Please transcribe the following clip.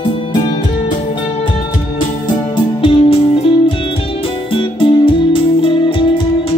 (no speech)